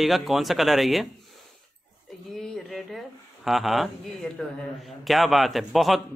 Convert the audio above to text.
कौन सा कलर है ये? ये रेड है। हाँ हाँ, ये येलो है। क्या बात है, बहुत।